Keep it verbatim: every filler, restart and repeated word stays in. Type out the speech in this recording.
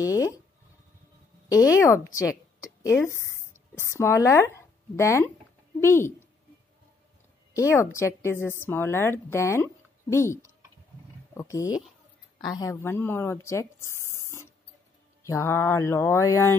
A, A object is smaller than B. A object is smaller than B. Okay, I have one more object. Yeah, lion.